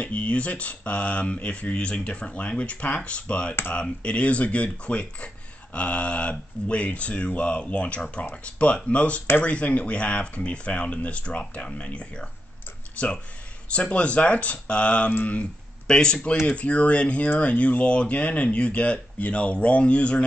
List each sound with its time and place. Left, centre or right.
0.0 s speech: left
16.4 s speech: left